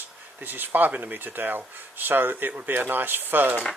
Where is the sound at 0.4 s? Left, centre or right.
Right.